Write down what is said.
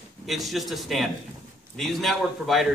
It's just a standard. These network providers